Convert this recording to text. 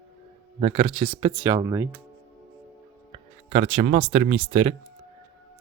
Na karcie specjalnej, karcie Master Mister.